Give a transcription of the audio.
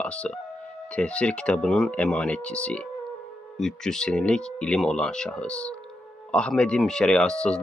Tefsir kitabının emanetçisi, 300 senelik ilim olan şahıs. Ahmet'im şeriatsız.